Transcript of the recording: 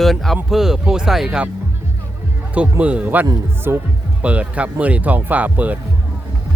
นอำเภอโพไซครับ ทุกมือวันศุกร์เปิดครับมือนี้ท้องฟ้าเปิด